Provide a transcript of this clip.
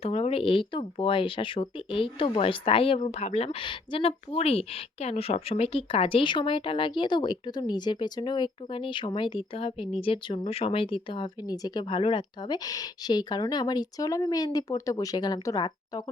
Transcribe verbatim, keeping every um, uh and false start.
তোমরা বলো এই তো বয়স, আর সত্যি এই তো বয়স। তাই আবার ভাবলাম যে না পড়ি, কেন সবসময় কি কাজেই সময়টা লাগিয়ে দেবো, একটু তো নিজের পেছনেও একটুখানি সময় দিতে হবে, নিজের জন্য সময় দিতে হবে, নিজেকে ভালো রাখতে হবে। সেই কারণে আমার ইচ্ছা হলো আমি মেহেন্দি পরতে বসে গেলাম। তো রাত তখন।